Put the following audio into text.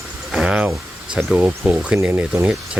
อ้าวชะโดโผล่ขึ้นเนี่ยตรงนี้ชะ